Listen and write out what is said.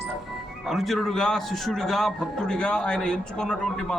అనుచరుడుగా, శిష్యుడిగా, భక్తుడిగా ఆయన ఎంచుకున్నటువంటి మా